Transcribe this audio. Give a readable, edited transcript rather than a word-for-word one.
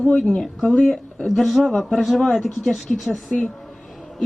Сьогодні, коли держава переживає такі тяжкі часи,